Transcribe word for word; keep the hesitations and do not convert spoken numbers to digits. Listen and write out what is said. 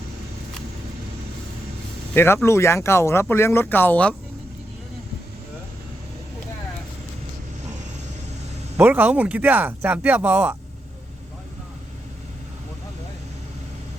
นี่ครับลูกยางเก่าครับเลี้ยงรถเก่าครับ บนเขาหมุนกี่เตี้ยสามเตี้ยเปล่าอ่ะ